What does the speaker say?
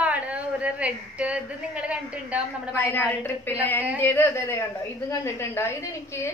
ആണ് ഒരു റെഡ്. ഇത് നിങ്ങൾ കണ്ടിട്ടുണ്ടാവും നമ്മുടെ വയനാട് ട്രിപ്പില്. എന്റേത് അതെ കണ്ടോ, ഇത് കണ്ടിട്ടുണ്ടോ? ഇതെനിക്ക്.